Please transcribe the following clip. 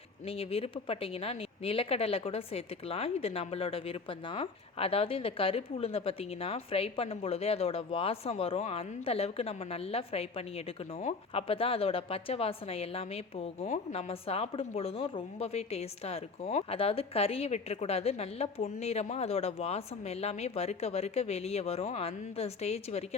நீங்கள் விருப்பப்பட்டீங்கன்னா நிலக்கடலை கூட சேர்த்துக்கலாம், இது நம்மளோட விருப்பம்தான். அதாவது இந்த கருப்பு உளுந்தை பார்த்தீங்கன்னா ஃப்ரை பண்ணும் பொழுதே அதோட வாசம் வரும். அந்த அளவுக்கு நம்ம நல்லா ஃப்ரை பண்ணி எடுக்கணும். அப்போ தான் அதோட பச்சை வாசனை எல்லாமே போகும். நம்ம சாப்பிடும் பொழுதும் ரொம்பவே டேஸ்ட்டாக இருக்கும். அதாவது கறியை விட்டுறக்கூடாது, நல்லா பொன்னிறமாக அதோட வாசம் எல்லாமே வறுக்க வறுக்க வெளியே வரும். அந்த ஸ்டேஜ் வரைக்கும்.